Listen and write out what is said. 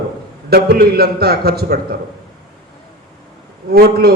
డబ్బులు వీళ్ళంతా ఖర్చు పెడతారు, ఓట్లు.